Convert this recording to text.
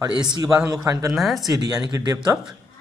और AC के बाद हम लोग फाइंड करना है CD, यानी कि डेप्थ ऑफ।